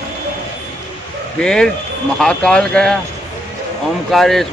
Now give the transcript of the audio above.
फिर महाकाल गया, ओमकारेश्वर।